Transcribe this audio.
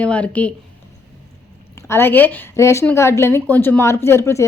వారికి, అలాగే రేషన్ కార్డులని కొంచెం మార్పు చేర్పులు.